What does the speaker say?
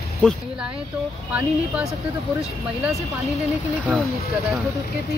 कुछ महिलाएं तो पानी नहीं पा सकते, तो पुरुष महिला से पानी लेने के लिए क्यों उम्मीद कर रहा है? खुद उठ के भी।